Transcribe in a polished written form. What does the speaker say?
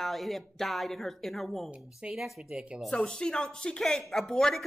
It had died in her womb. See, that's ridiculous. So she can't abort it.